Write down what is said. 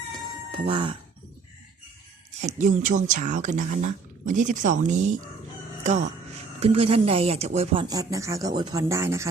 เพราะว่า แอดยุ่งช่วงเช้ากันนะคะนะวันที่ 12 นี้ ก็เพื่อนๆท่านใดอยากจะอวยพรแอดนะคะ ก็อวยพรได้นะคะ